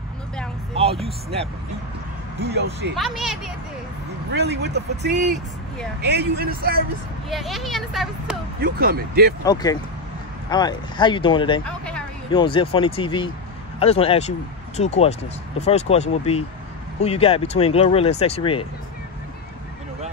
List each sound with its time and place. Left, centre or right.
1.0 s speech: centre
2.4 s speech: right
3.0 s speech: centre
4.3 s speech: right
7.2 s speech: centre
8.6 s speech: right
9.4 s speech: centre
11.6 s a sound: centre
12.3 s speech: centre